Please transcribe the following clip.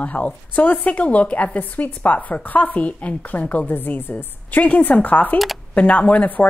Health. So let's take a look at the sweet spot for coffee and clinical diseases. Drinking some coffee, but not more than 4